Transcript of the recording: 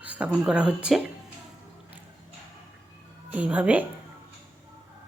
স্থাপন করা হচ্ছে। এইভাবে।